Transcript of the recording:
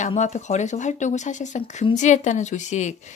암호화폐 거래소 활동을 사실상 금지했다는 소식.